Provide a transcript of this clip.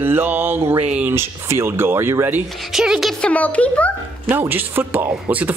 Long range field goal. Are you ready? Should I get some more people? No, just football. Let's get the